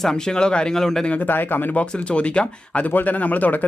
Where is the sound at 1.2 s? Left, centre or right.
Left.